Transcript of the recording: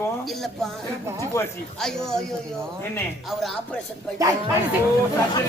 இல்லப்பா. எனக்கு குச்சி போச்சு. ஐயோ ஐயோ ஐயோ. என்ன? அவர் ஆபரேஷன் பண்ணிட்டாரு. ஓ, சர்ஜரி.